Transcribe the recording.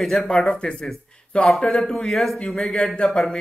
Major part of thesis. So after the 2 years, you may get the permission.